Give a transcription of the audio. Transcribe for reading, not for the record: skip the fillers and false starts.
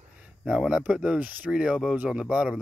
Now, when I put those street elbows on the bottom of